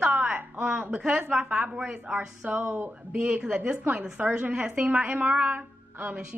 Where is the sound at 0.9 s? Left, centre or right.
Centre.